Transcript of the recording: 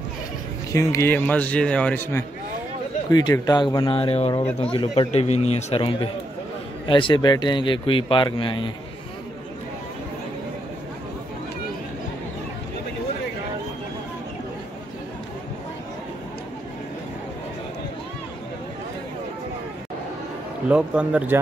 क्योंकि ये मस्जिद है और इसमें कोई टिकटॉक बना रहे और औरतों के दुपट्टे भी नहीं है सरों पे, ऐसे बैठे हैं कि कोई पार्क में आए हैं। लोग तो अंदर जा।